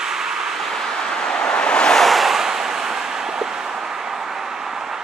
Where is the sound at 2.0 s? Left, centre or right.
Centre.